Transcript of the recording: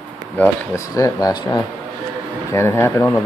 Look, this is it. Last try. Can it happen on the